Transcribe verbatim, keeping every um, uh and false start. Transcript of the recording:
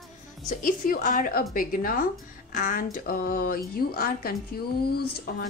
So if you are a beginner and uh, you are confused on